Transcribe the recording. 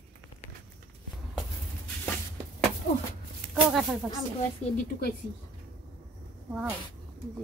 ও কাঁঠাল পাকছে। আমি তো আজকে টুকাইছি। ওয়াও।